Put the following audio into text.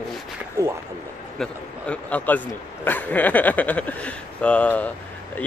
اوعى الله انقذني. ف.